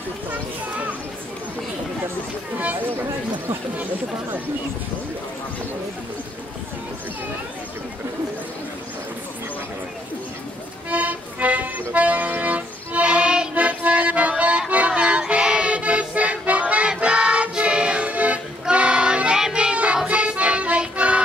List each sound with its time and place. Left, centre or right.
0.3 s a child's voice: right
2.6 s speech: right
10.9 s music: right